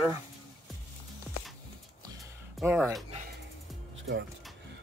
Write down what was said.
All right, just got